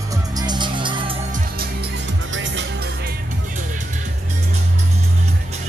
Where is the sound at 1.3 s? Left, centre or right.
Right.